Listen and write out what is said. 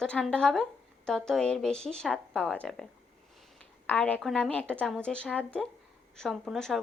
ঠান্ডা হবে তত এর বেশি স্বাদ পাওয়া যাবে। আর এখন আমি একটা চামচের সাহায্যে সম্পূর্ণ।